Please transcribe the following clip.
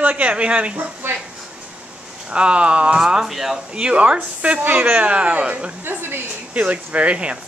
Look at me, honey. Wait. Aw. You are spiffied out. Doesn't he? He looks very handsome.